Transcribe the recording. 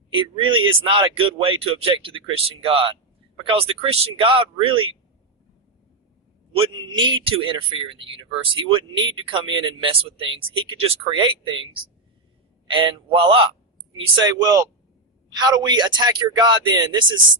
It really is not a good way to object to the Christian God, because the Christian God really wouldn't need to interfere in the universe. He wouldn't need to come in and mess with things. He could just create things, and voila. And you say, well, how do we attack your God then? This is